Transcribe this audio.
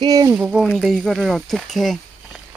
꽤 무거운데 이거를 어떻게.